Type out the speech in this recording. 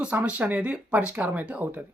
సమస్య అనేది పరిష్కారం అయితే అవుతుంది.